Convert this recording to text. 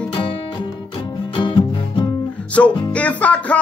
So if I call